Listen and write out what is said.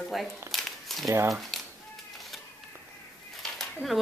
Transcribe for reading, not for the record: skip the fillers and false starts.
Like. Yeah. I don't know.